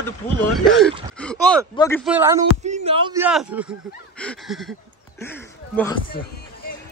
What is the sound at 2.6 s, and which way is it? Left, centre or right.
A man's voice, centre.